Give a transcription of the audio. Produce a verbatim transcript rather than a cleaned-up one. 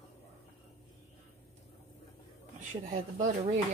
I should have had the butter ready.